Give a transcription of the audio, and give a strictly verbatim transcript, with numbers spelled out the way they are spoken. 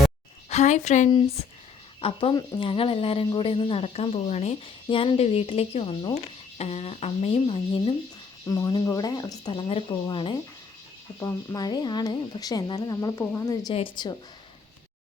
Hi friends, അപ്പം ഞങ്ങളെല്ലാവരും കൂടെ ഒന്ന് നടക്കാൻ പോവുകയാണേ. ഞാൻ എന്റെ വീട്ടിലേക്ക് വന്നു. അമ്മയും അനിയനും മോനും കൂടെ ഒരു സ്ഥലം വരെ പോവുകയാണ്. അപ്പം മഴയാണ്, പക്ഷേ എന്നാലും നമ്മൾ പോകാമെന്ന് വിചാരിച്ചു.